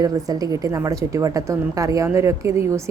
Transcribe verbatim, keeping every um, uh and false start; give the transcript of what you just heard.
Result കിട്ടി. നമ്മുടെ ചുറ്റുവട്ടത്തും നമുക്കറിയാവുന്നവരൊക്കെ ഇത് യൂസ്.